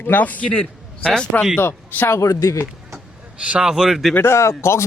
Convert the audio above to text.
দক্ষিণের শেষ প্রান্ত শাহপরীর দ্বীপে। শাহপরীর দ্বীপ, এটা কক্স।